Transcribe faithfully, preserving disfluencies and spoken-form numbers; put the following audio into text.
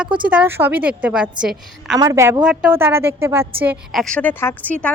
করছি তারা সবই দেখতে পাচ্ছে, আমার ব্যবহারটাও তারা দেখতে পাচ্ছে, একসাথে থাকছি তারা।